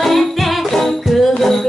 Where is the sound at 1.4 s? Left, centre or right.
Centre.